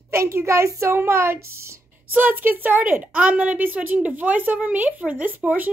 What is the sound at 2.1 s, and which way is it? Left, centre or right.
Speech, right.